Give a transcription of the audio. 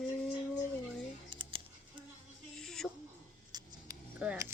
슉.